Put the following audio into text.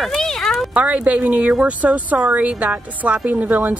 All right, Baby New Year, we're so sorry that Slappy and the Villains